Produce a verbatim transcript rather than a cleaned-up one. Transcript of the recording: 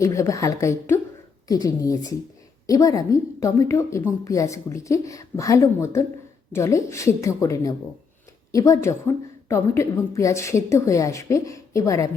এইভাবে হালকা একটু কেটে নিয়েছি। এবার আমি টমেটো এবং পেঁয়াজগুলিকে ভালো মতন জলে সেদ্ধ করে নেব। এবার যখন টমেটো এবং পেঁয়াজ সেদ্ধ হয়ে আসবে, এবার আমি।